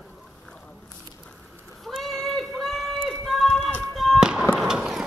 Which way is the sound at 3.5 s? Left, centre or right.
Centre.